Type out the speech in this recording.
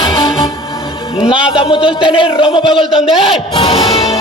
నా దమ్ము చూస్తేనే రొమ్ము పగులుతుంది.